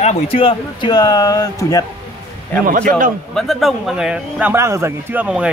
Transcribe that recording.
Là buổi trưa, trưa chủ nhật. Nhưng mà vẫn rất đông. Vẫn rất đông, mọi người đang ở giờ nghỉ trưa mà mọi người.